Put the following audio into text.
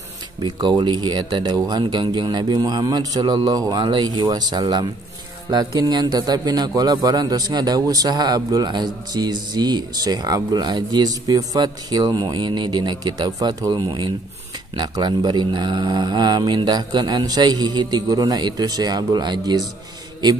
Biqaulihi eta dawuhan Kangjeng Nabi Muhammad sallallahu alaihi wasallam. Lakin ngan tetapi nakola parantos ngadawuh saha Abdul Azizi Syekh Abdul Aziz bi Fathil Mu'ini dina kitab Fathul Mu'in naklan barina mindahkeun an syaihihi ti guruna itu Syekh Abdul Aziz.